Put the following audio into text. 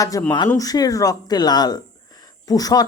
আজ মানুষের রক্তে লাল।